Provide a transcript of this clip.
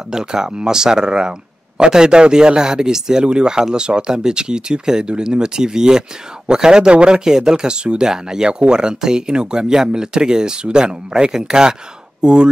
Dalka Masar. Waa tahay daawadayaal, dhegeystayaal, weli waxaad la socotaan page-ka YouTube-ka ee Dowladnimo TV. Wakaaladda wararka ee dalka Suudan ayaa ku warantay in hogaamiyaha militariga ee Suudan uu Maraykanka uu.